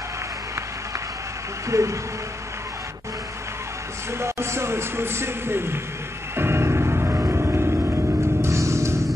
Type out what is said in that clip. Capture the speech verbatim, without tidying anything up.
Okay. This is the last song, it's called Sinking.